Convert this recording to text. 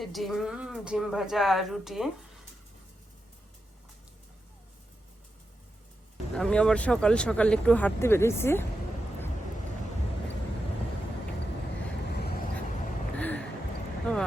ডিম ডিম ভাজা আর রুটি। আমি আবার সকাল সকাল একটু হাঁটতে বেরিয়েছি।